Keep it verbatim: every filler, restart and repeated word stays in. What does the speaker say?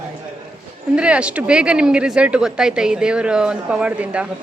ಅಂದರೆ ಅಷ್ಟು ಬೇಗ ನಿಮಗೆ ರಿಸಲ್ಟ್ ಗೊತ್ತಾಯ್ತಾ ಈ ದೇವರ ಒಂದು ಪವಾಡದಿಂದ?